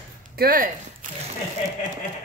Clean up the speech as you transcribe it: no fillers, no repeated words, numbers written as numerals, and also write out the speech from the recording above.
Good.